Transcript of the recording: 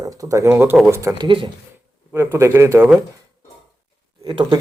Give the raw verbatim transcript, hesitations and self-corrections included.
তো দ্রাঘিমাগত অবস্থান, ঠিক আছে? এগুলো একটু দেখে নিতে হবে এই টপিক।